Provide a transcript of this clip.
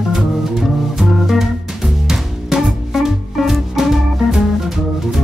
(no speech)